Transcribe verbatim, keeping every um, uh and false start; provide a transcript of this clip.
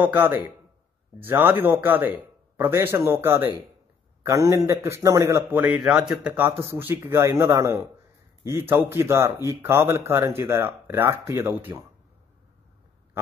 നോക്കാതെ, ജാതി നോക്കാതെ, പ്രദേശം നോക്കാതെ കണ്ണിന്റെ കൃഷ്ണമണികളെപ്പോലെ ഈ രാജ്യത്തെ കാത്തു സൂക്ഷിക്കുക എന്നതാണ് ഈ ചൗക്കിദാർ, ഈ കാവൽക്കാരൻ ചെയ്ത രാഷ്ട്രീയ ദൗത്യം.